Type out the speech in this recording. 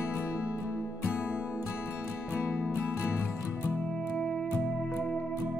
(no speech)